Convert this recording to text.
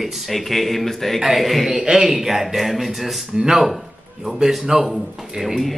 AKA Mr. AKA. AKA, goddamn it, just know. Your bitch know who. And we